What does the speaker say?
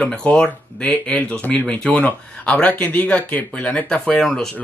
Lo mejor del 2021. Habrá quien diga que pues la neta fueron los